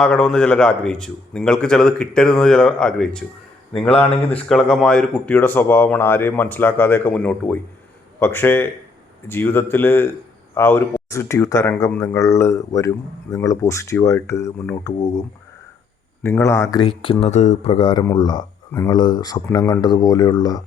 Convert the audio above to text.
ആകണമെന്ന് ചിലർ ആഗ്രഹിച്ചു, നിങ്ങൾക്ക് ചിലത് കിട്ടരുതെന്ന് ചിലർ ആഗ്രഹിച്ചു. നിങ്ങളാണെങ്കിൽ നിഷ്കളങ്കമായൊരു കുട്ടിയുടെ സ്വഭാവമാണ്, ആരെയും മനസ്സിലാക്കാതെയൊക്കെ മുന്നോട്ട് പോയി. പക്ഷേ ജീവിതത്തിൽ ആ ഒരു പോസിറ്റീവ് തരംഗം നിങ്ങളിൽ വരും. നിങ്ങൾ പോസിറ്റീവായിട്ട് മുന്നോട്ട് പോകും. നിങ്ങൾ ആഗ്രഹിക്കുന്നത് പ്രകാരമുള്ള, നിങ്ങൾ സ്വപ്നം കണ്ടതുപോലെയുള്ള.